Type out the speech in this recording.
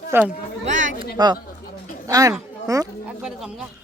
চল। হ্যাঁ, আন। হুম।